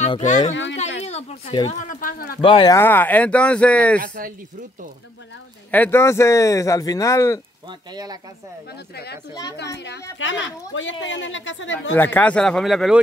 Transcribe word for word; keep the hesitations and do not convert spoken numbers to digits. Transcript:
Ok. Claro, nunca he ido porque yo solo paso la Vaya, ajá, entonces. La casa del disfruto. Entonces, al final. Cuando traiga tu chica, mira. Cama, voy a estar en la casa de La casa de la familia Peluche.